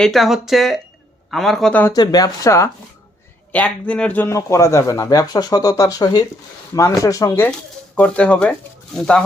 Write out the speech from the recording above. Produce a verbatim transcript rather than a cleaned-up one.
এটা হচ্ছে আমার কথা হচ্ছে, ব্যবসা একদিনের জন্য করা যাবে না। ব্যবসা সততার সহিত মানুষের সঙ্গে করতে হবে। তাহলে।